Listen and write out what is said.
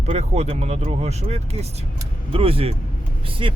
Переходимо на другу швидкість. Друзі, всі